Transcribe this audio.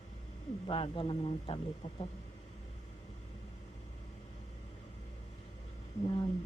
Bagal naman ang tablet na to. Yan.